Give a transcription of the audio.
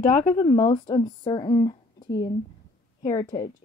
Dog of the most uncertain heritage.